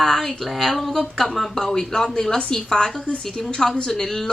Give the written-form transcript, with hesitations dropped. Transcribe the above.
างอีกแล้วแล้วมันก็กลับมาเบาอีกรอบนึงแล้วสีฟ้าก็คือสีที่มุกชอบที่สุดในโล